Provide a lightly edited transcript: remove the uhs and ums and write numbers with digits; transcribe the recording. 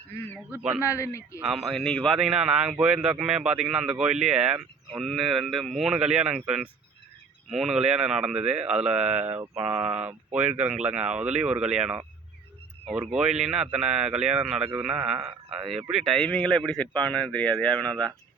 முகூர்த்த நாள் இன்னைக்கு. ஆமாம், இன்றைக்கி பார்த்தீங்கன்னா நாங்கள் போயிருந்த பக்கமே பார்த்தீங்கன்னா அந்த கோயில்லையே 1 2 3 கல்யாணங்க ஃப்ரெண்ட்ஸ். 3 கல்யாணம் நடந்தது. அதில் போயிருக்கிறோங்களங்க, அதுலேயும் ஒரு கல்யாணம். ஒரு கோயில்லைன்னா அத்தனை கல்யாணம் நடக்குதுன்னா அது எப்படி டைமிங்கில் எப்படி செட் பண்ணணும்னு தெரியாது. ஏன் வினோதா?